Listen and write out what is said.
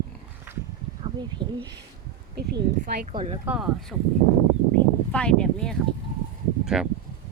เอาไปผิงไฟก่อนแล้วก็ส่ง ผิงไฟแบบนี้ครับ ครับ